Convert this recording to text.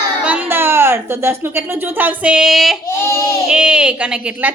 15. તો 10નું કેટલું જૂથ આવશે? એક. અને કેટલા?